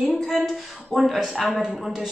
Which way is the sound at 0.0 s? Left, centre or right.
Centre.